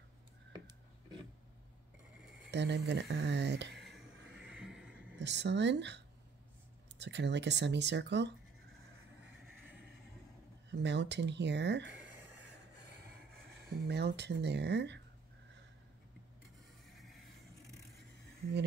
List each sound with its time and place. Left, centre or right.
0.5 s a sound: centre
2.5 s speech: right
5.2 s speech: right
10.7 s speech: right
13.7 s speech: right